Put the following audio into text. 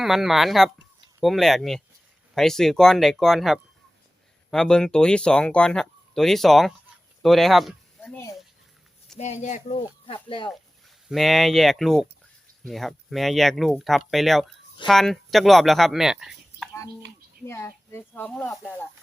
มันหมานครับ ผมแหลกนี่ไผซื้อก้อนได้ก้อนครับ มาเบิ่งตัวที่สองก่อนครับ ตัวที่สองตัวใดครับ ตัวนี้แม่แยกลูกทับแล้ว แม่แยกลูกนี่ครับ แม่แยกลูกทับไปแล้วพันจักรอบแล้วครับแม่ พันเนี่ยได้สองรอบแล้วล่ะ